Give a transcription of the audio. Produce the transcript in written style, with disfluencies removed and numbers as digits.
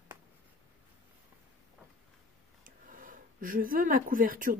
Je veux ma couverture.